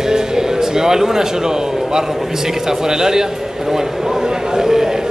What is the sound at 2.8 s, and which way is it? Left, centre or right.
A man's voice, centre.